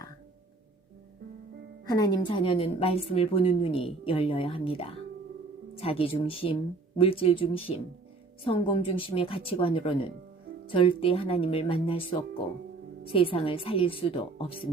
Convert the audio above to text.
하나님 자녀는 말씀을 보는 눈이 열려야 합니다. 자기 중심, 물질 중심, 성공 중심의 가치관으로는 절대 하나님을 만날 수 없고 세상을 살릴 수도 없습니다.